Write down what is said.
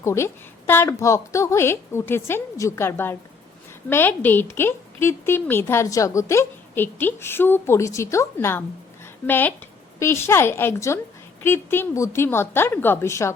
করে তার ভক্ত হয়ে উঠেছেন জুকারবার্গ। ম্যাট ডেইটকে কৃত্রিম মেধার জগতে একটি সুপরিচিত নাম। ম্যাট পেশায় একজন কৃত্রিম বুদ্ধিমত্তার গবেষক।